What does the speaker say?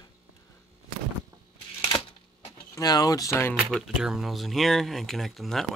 Now it's time to put the terminals in here and connect them that way.